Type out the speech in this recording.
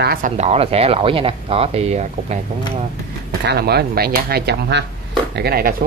Đá xanh đỏ là sẽ lỗi nha nè. Đó thì cục này cũng khá là mới, mình bán giá 200 ha. Thì cái này là số.